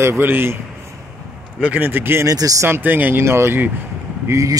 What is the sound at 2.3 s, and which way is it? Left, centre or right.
Speech, right.